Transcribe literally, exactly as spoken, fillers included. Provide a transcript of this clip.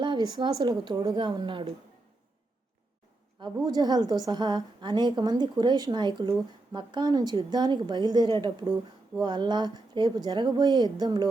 అల్లాహ్ విశ్వాసులకు తోడుగా ఉన్నాడు. అబూజహల్తో సహా అనేక మంది ఖురైష్ నాయకులు మక్కా నుంచి యుద్ధానికి బయలుదేరేటప్పుడు, ఓ అల్లాహ్! రేపు జరగబోయే యుద్ధంలో.